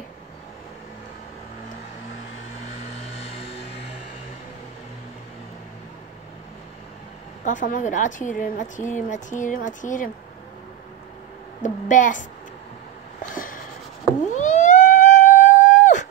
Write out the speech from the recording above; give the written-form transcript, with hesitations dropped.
Kafama göre atıyorum, atıyorum, atıyorum, atıyorum. The best.